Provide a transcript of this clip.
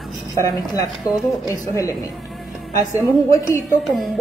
Para mezclar todos esos elementos. Hacemos un huequito como un